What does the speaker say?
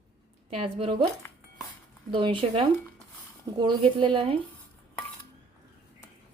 त्याचबरोबर 200 ग्राम गूळ घेतलेला आहे.